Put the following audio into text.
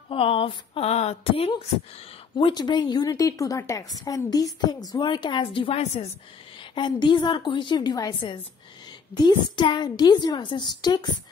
Of things which bring unity to the text, and these things work as devices, and these are cohesive devices. These devices sticks.